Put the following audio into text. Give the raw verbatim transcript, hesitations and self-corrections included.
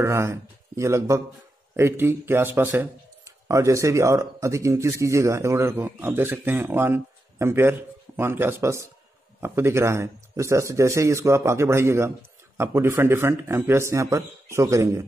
रहा है, ये लगभग अस्सी के आसपास है। और जैसे भी और अधिक इंक्रीज कीजिएगा रेगुलेटर को, आप देख सकते हैं one ampere one के आसपास आपको दिख रहा है। इस तरह से जैसे ही इसको आप आगे बढ़ाइएगा आपको different different amperes यहाँ पर शो करेंगे।